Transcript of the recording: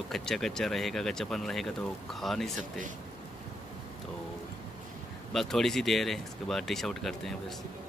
कच्चा कच्चा रहेगा, कच्चापन रहेगा तो खा नहीं सकते। तो बस थोड़ी सी देर है, इसके बाद डिश आउट करते हैं बस।